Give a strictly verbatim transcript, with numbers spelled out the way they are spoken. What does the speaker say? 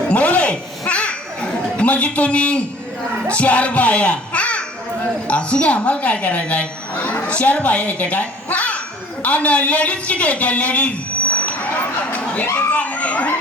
बरोबर आहे. म्हणजे तुम्ही चार बाया असू दे, आम्हाला काय करायचं आहे? चार बाया आहेत काय? आणि लेडीज किती आहेत त्या लेडीज?